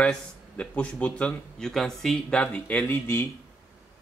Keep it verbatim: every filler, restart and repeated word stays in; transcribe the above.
Press the push button, you can see that the L E D